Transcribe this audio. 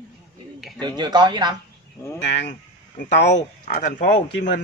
Vừa con với Năm. Ngàn ông Tô ở thành phố Hồ Chí Minh.